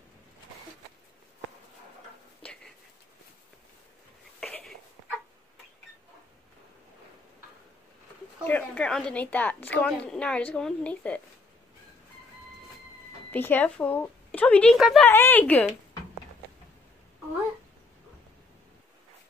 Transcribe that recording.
Go underneath that. Just go under. No, just go underneath it. Be careful. Tom, you didn't grab that egg! What?